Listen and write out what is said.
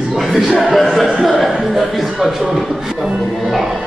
És elkezdesz nevetni, ne piszkacson. Lefogom a lábam.